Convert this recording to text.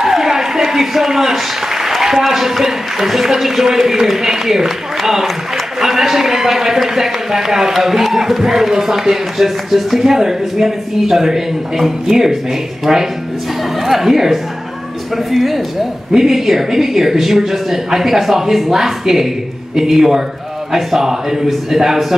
You guys, thank you so much. Gosh, it's been such a joy to be here. Thank you. I'm actually going to invite my friend Declan back out. We prepared a little something just together because we haven't seen each other in years, mate, right? Yeah. Years. It's been a few years, yeah. Maybe a year, because you were just in, I think I saw his last gig in New York. I saw, and that was so